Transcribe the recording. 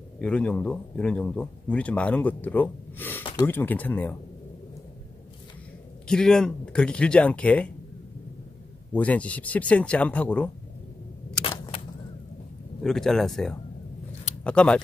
요런 정도, 요런 정도. 눈이 좀 많은 것들로. 여기 좀 괜찮네요. 길이는 그렇게 길지 않게 5cm, 10cm 안팎으로 이렇게 잘랐어요. 아까